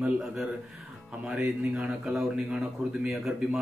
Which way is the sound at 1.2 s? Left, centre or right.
Centre.